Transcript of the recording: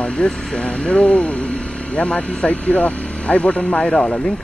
जस मेरो यहाँ माथि साइडतिर आई बटनमा आएर होला लिङ्क।